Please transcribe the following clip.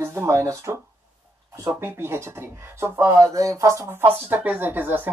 Is the -2. So PPH3. So the first step is it is a